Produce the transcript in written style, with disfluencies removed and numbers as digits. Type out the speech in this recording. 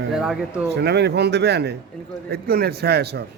এর আগে তো সেনাবাহিনী ফোন দেবে আনে এক্ষুনি ছায়া সব।